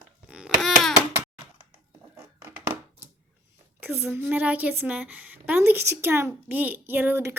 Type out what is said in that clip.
Aa. Kızım merak etme. Ben de küçükken bir yaralı bir